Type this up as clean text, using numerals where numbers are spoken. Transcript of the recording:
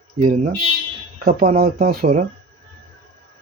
Yerinden. Kapağını aldıktan sonra.